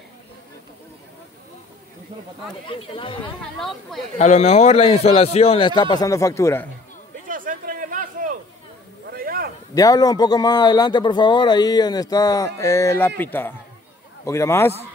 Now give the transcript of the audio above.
A lo mejor la insolación le está pasando factura. Diablo, un poco más adelante, por favor, ahí donde está la pita. Un poquito más.